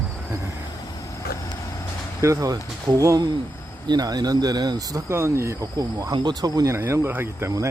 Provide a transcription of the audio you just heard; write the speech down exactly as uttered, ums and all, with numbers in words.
그래서 고검이나 이런 데는 수사권이 없고 뭐 항고 처분이나 이런 걸 하기 때문에.